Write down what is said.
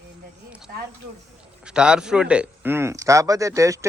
Star ఫ్రూటే, కాకపోతే taste.